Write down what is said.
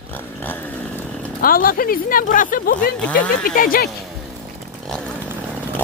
Allah'ın izniyle burası bugün bütün gün bitecek.